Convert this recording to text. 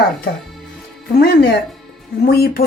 Карта. В мене в моїй.